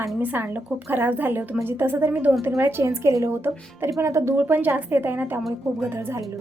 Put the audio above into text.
आणि मी सांडलं, खूप खराब झालं होतं. म्हणजे तसं तर मी 2-3 वेळा चेंज केलेलं होतं, तरी पण आता धूळ पण जास्त येत आहे ना, त्यामुळे खूप गदळ झालेलं.